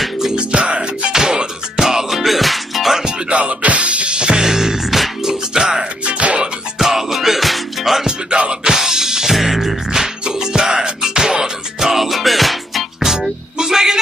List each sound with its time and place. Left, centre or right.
0.4 s music: right
1.1 s music: right; by 2.9 s centre
2.9 s music: right
3.3 s music: right
4.1 s music: right
4.4 s music: centre
5.2 s music: centre
6.0 s music: right
6.8 s music: centre
8.0 s music: right
8.6 s music: centre
9.8 s music: centre
11.9 s music: centre
13.0 s music: centre